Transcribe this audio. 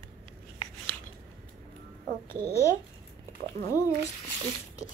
Okey. Buat use sikit-sikit.